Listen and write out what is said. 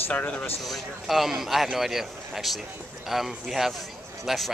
Starter the rest of the way here? I have no idea, actually. We have left, right.